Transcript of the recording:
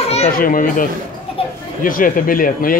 Покажи мой видос. Держи это билет, но я